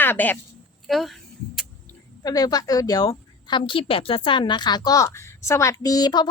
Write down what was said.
แบบ ก็เลยว่าเดี๋ยวทำคลิปแบบสั้นๆนะคะ ก็สวัสดีพ่อ